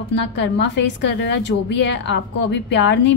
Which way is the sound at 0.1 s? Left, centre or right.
Left.